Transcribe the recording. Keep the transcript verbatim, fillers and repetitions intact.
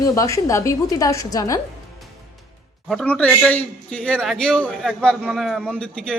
বাসিন্দা বিভূতি দাস জানান, ঘটনাটা এটাই যে এর আগেও একবার মানে মন্দির থেকে।